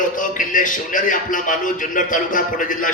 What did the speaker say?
होतो. किल्ले शिवनेरी आपला माणूस, जुन्नर तालुका, पुणे जिल्हा.